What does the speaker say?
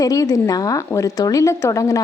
தெரியுதுன்னா, ஒரு தொழிலை தொடங்கினா.